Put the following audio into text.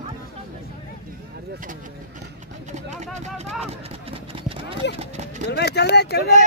चल चल चल।